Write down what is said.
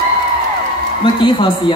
เมื่อกี้ขอเสียง